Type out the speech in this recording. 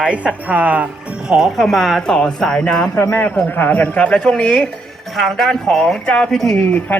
ายศรัทธาขอขมาต่อสายน้ำพระแม่คงคากันครับ และช่วงนี้ทางด้านของเจ้าพิธีค